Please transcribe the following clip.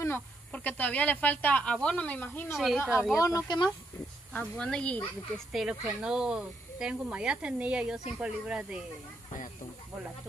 Porque todavía le falta abono, me imagino, ¿verdad? Sí, Todavía, abono, ¿qué más? Abono y lo que no tengo, ya tenía yo 5 libras de volatón.